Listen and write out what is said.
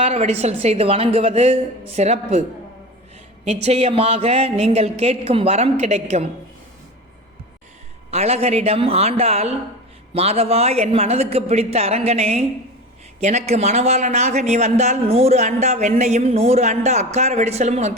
வடிசல் செய்து வணங்குவது சிறப்பு. நிச்சயமாக நீங்கள் கேட்கும் வரம் கிடைக்கும். அழகரிடம் ஆண்டாள், மாதவா, என் மனதுக்கு பிடித்த அரங்கனே, எனக்கு மணவாளனாக நீ வந்தால் 100 அண்டா வெண்ணையும் 100 அண்டா அக்கார வடிசலும் உனக்கு.